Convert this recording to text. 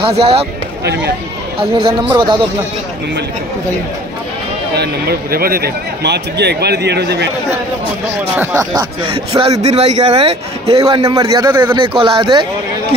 कहाँ से आए आप? अजमेर। अजमेर से। नंबर बता दो अपना। नंबर लिखो। बताइए। यार नंबर पूरे देते माँ चुकी एक बार दिए रोजे में। सिराजुद्दीन भाई कह रहे हैं एक बार नंबर दिया था तो इतने कॉल आए थे।